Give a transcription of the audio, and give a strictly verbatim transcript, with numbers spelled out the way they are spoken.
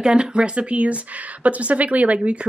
Again, recipes, but specifically like recreating.